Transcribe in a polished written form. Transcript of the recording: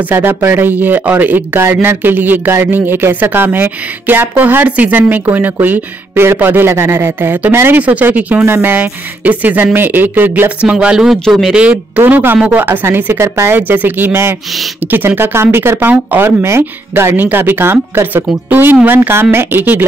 ज़्यादा पड़ रही है और एक गार्डनर के लिए गार्डनिंग एक ऐसा काम है कि आपको हर सीज़न में कोई ना कोई पेड़ पौधे लगाना रहता है। तो मैंने भी सोचा कि क्यों ना मैं इस सीज़न में एक ग्लव्स मंगवा लूँ जो मेरे दोनों कामों को आसानी से कर पाए, जैसे कि मैं किचन का काम भी कर पाऊँ और मैं गार्डनिंग का भी काम कर सकूँ। 2 in 1 काम मैं एक ही।